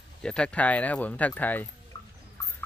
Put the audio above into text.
จะทักทายนะครับผมทักทาย